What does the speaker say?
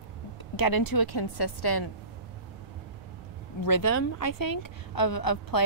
Get into a consistent rhythm, I think, of play.